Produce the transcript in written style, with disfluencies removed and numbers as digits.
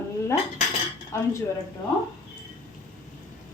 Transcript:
நல்லா அவிஞ்சு வரட்டும்.